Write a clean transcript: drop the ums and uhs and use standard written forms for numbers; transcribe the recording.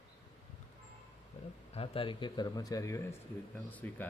બરાબર? આ તારીખે કર્મચારીઓએ યોજનાનો સ્વીકાર.